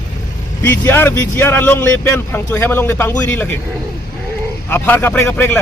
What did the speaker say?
PGR, VGR alongle pen Phangcho hem alongle pangbuiri lake. Aphar kaprek kaprek la.